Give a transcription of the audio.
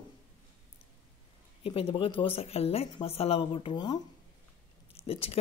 இப்போ இந்த பக்கம் தோசைக்கல்லில் இந்த மசாலாவை போட்டுருவோம். இந்த சிக்கன்.